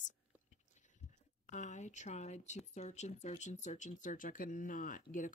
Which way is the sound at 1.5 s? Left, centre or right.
Left.